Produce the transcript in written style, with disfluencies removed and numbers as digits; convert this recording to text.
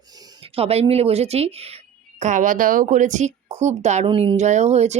সবাই মিলে বসেছি, খাওয়া দাওয়াও করেছি, খুব দারুণ এনজয়ও হয়েছে।